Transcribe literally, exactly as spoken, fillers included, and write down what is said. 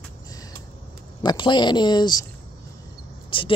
My plan is today.